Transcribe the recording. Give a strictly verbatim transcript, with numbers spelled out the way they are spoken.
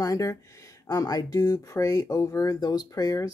Reminder, um, I do pray over those prayers.